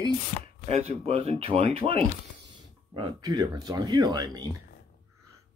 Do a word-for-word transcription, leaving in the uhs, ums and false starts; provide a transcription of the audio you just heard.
As it was in twenty twenty. Well, two different songs, you know what I mean.